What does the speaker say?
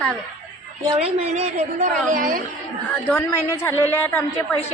एवढे महिने रेग्युलर आले आहे. 2 महिने झालेले आहेत आमचे पैसे.